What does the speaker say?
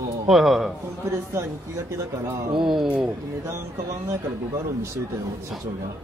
はいはいはい。コンプレッサー2機掛けだから、おお。値段変わんないから5ガロンにしといたよ、社長が。